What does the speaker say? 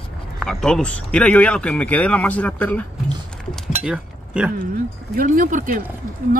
A todos. Mira, yo ya lo que me quedé nada más era perla. Mira, mira. Yo el mío porque no.